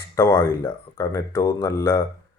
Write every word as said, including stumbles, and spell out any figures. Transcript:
നഷ്ടമാകില്ല. കാരണം ഏറ്റവും നല്ല.